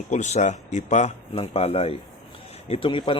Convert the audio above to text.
Tungkol sa ipa ng palay. Itong ipa